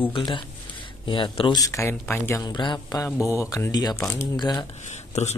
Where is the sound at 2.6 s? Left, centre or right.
Left.